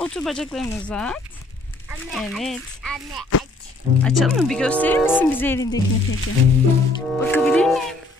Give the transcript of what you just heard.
Otur, bacaklarını uzat. Anne, Evet. Anne aç. Açalım mı? Bir gösterir misin bize elindekini peki? Bakabilir miyim?